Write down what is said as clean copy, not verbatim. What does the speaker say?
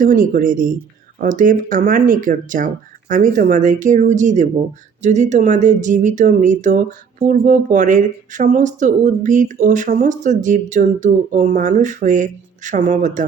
ধনী করে দিই। অতএব আমার নিকট চাও, আমি তোমাদেরকে রুজি দেব। যদি তোমাদের জীবিত মৃত পূর্ব পরের সমস্ত উদ্ভিদ ও সমস্ত জীবজন্তু ও মানুষ হয়ে সমবেত।